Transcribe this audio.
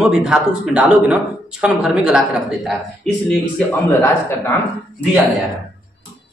भी धातु उसमें डालोगे ना, क्षण भर में गला के रख देता है, इसलिए इसे अम्लराज का नाम दिया गया है।